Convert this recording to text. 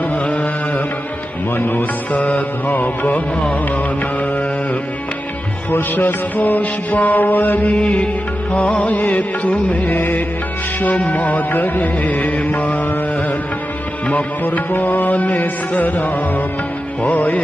من و صدها بهانه. خوش از خوش باوری های تو می شو مادر من، ما قربان سرم پای.